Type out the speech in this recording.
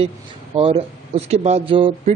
और उसके बाद जो